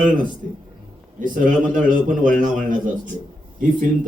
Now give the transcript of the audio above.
नसते, म्हणजे सरळमधला ळ पण वळणा वळणाचा असतो. ही फिल्म.